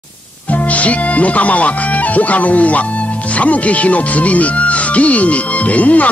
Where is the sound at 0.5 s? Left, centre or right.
Left.